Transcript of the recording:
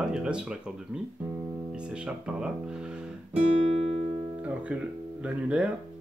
Il reste sur la corde de mi, il s'échappe par là. Alors que l'annulaire,